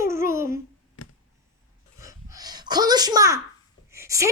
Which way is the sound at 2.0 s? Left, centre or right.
Centre.